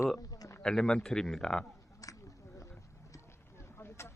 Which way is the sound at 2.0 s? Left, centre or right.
Left.